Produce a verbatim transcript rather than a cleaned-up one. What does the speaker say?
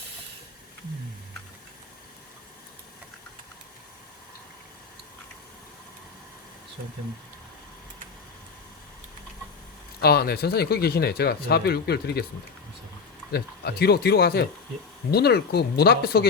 음. 저한테는 아, 네, 전사님 거기 계시네. 제가 사 배율 육 배율 드리겠습니다. 감사합니다. 네, 아, 뒤로 뒤로 가세요. 예, 예. 문을 그 문 앞에 서.